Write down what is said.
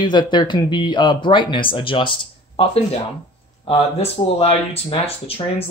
That there can be a brightness adjust up and down. This will allow you to match the